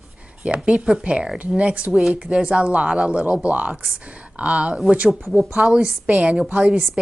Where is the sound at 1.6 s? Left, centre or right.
Right.